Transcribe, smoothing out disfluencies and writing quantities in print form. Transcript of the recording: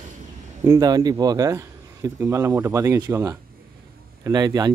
இந்த வண்டி போக இதுக்கு மேலே நம்மகிட்ட பார்த்தீங்கன்னு வச்சுக்கோங்க, 2005.